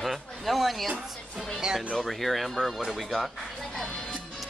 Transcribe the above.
No onions. And over here, Amber, what do we got?